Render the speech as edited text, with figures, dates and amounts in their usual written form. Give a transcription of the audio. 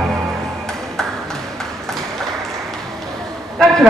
Dankjewel.